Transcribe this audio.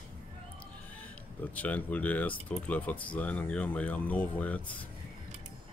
Das scheint wohl der erste Totläufer zu sein. Dann gehen wir mal hier am Novo jetzt.